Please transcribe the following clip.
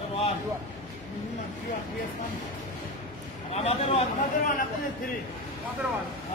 আমাদের ওয়ান, আপনাদের থ্রি, আমাদের ওয়ান।